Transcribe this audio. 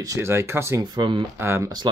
Which is a cutting from a slightly